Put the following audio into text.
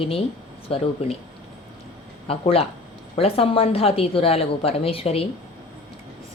స్వరూపిణి. అకుళ కుల సంబంధాతీతురాలగు పరమేశ్వరి.